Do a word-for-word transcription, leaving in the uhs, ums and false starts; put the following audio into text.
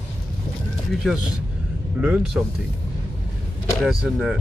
You just learn something. There's an uh,